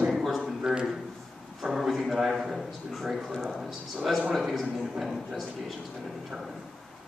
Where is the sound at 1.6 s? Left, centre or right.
Centre.